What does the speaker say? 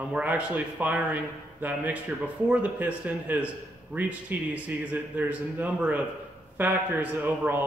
We're actually firing that mixture before the piston has reached TDC, because there's a number of factors that overall